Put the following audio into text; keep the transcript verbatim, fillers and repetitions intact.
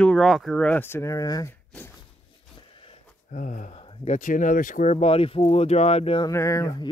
Rocker rust and everything. Oh, got you another square body four-wheel drive down there. Yeah.